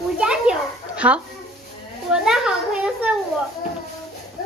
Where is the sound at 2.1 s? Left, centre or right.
Centre.